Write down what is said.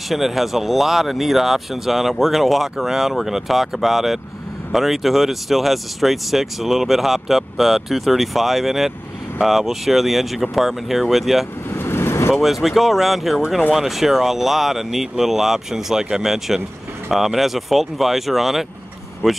It has a lot of neat options on it. We're going to walk around, we're going to talk about it. Underneath the hood, it still has the straight six, a little bit hopped up 235 in it. We'll share the engine compartment here with you. But as we go around here, we're going to want to share a lot of neat little options like I mentioned. It has a Fulton visor on it, which